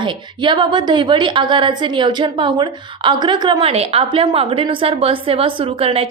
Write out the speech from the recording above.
आहे. याबाबत दहिवडी आगाराचे नियोजन पाहून अग्रक्रमाने आपल्या मागणीनुसार बस सेवा सुरू करण्याची.